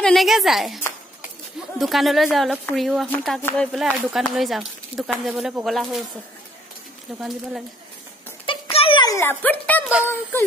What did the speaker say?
এনেকে যায়। দোকানলৈ যাওঁ, অলপ ফুৰিও আহোঁ তাক লৈ পেলাই আৰু দোকানলৈ যাওঁ। দোকান যাবলৈ পগলা হৈ আছে, দোকান যাব লাগে।